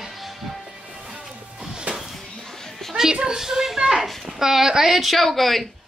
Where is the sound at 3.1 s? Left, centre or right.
Centre.